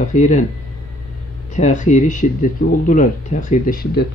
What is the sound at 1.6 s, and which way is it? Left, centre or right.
A man's voice, left.